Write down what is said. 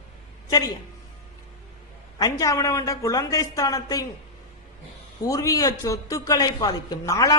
சரியா? அஞ்சாம் இடம் என்ற குழந்தை ஸ்தானத்தை பூர்வீக சொத்துக்களை பாதிக்கும். நாலாம்